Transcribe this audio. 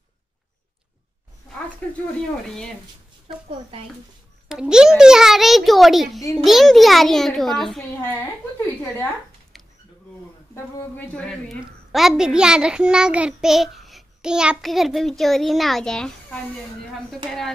आजकल चोरियां हो रही हैं। सबको होता है। दिन दिहाड़े चोरी, दिन दिहाड़ियाँ चोरी। पास में ही है, कुछ हुई थी डबरोग में चोरी हुई है। आप भी ध्यान रखना घर पे, कहीं आपके घर पे भी चोरी ना हो जाए। हाँ जी हाँ जी, हम तो खैर।